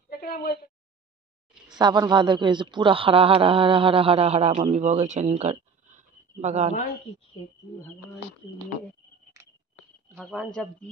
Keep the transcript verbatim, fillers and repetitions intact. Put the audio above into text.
सावन भादवके वजह से पूरा हरा हरा हरा हरा हरा हरा मम्मी भऽ गेल छनि हिनकर बगान। भगवान की खेती, भगवान के लिए, भगवान जब।